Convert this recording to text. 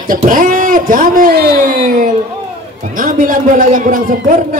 Cepret Jamil. Pengambilan bola yang kurang sempurna.